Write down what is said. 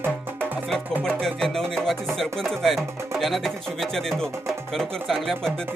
हसरत खोपटकर जे नवनिर्वाचित सरपंचच आहेत, त्यांना देखील शुभेच्छा देतो. खरोखर चांगल्या पद्धतीने.